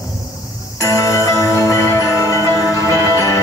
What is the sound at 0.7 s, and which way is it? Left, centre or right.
Music, left.